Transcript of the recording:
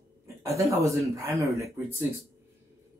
I think I was in primary, like grade 6.